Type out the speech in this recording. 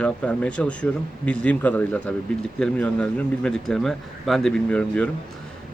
Cevap vermeye çalışıyorum. Bildiğim kadarıyla tabii. Bildiklerimi yönlendiriyorum. Bilmediklerime ben de bilmiyorum diyorum.